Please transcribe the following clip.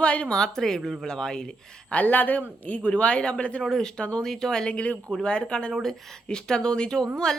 ഗുരുവായൂർ മാത്രമേ ഉള്ളൂ ഇവിടെ വായിൽ. അല്ലാതെ ഈ ഗുരുവായൂർ അമ്പലത്തിനോട് ഇഷ്ടം തോന്നിയിട്ടോ അല്ലെങ്കിൽ ഗുരുവായൂർ കണ്ണനോട് ഇഷ്ടം തോന്നിയിട്ടോ ഒന്നുമല്ല.